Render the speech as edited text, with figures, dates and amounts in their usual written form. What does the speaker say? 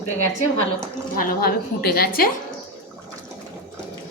ফুটে গেছে, ভালোভাবে ফুটে গেছে।